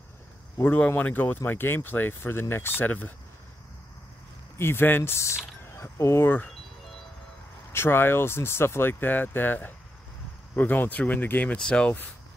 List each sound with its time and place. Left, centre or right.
0.6 s speech: left
4.6 s speech: left
7.7 s speech: left